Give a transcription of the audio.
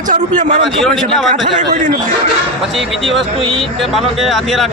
50 રૂપિયા મારા ઝીરોની ક્યાં વાત જ આવે? કોઈ નથી. પછી બીજી વસ્તુ એ કે માનો કે અત્યારે.